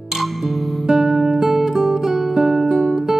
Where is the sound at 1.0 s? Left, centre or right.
Centre.